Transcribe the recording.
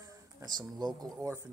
That's some local orphan.